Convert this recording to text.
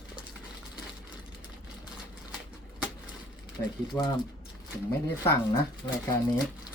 แต่คิดว่าผมไม่ได้สั่งนะ รายการนี้